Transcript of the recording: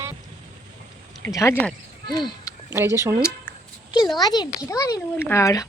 ঝাঁঝ ঝাঁঝ। আর এই যে সোনু। কি লজেন খেতে পারি না। আর।